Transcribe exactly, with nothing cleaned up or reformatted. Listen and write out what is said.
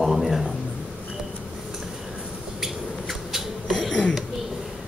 Amen.